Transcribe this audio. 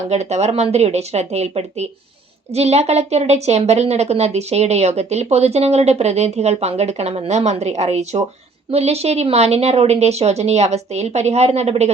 പങ്കെടുത്തവർ മന്ത്രിയുടെ ശ്രദ്ധയിൽപ്പെടുത്തി. ജില്ലാ കളക്ടറുടെ ചേംബറിൽ നടക്കുന്ന ദിശയുടെ യോഗത്തിൽ പൊതുജനങ്ങളുടെ പ്രതിനിധികൾ പങ്കെടുക്കണമെന്ന് മന്ത്രി അറിയിച്ചു. മുല്ലശ്ശേരി മാനിന റോഡിന്റെ ശോചനീയാവസ്ഥയിൽ പരിഹാര നടപടികൾ.